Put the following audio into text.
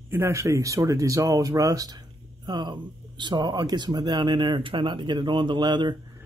It actually sort of dissolves rust. So I'll get some of that in there and try not to get it on the leather.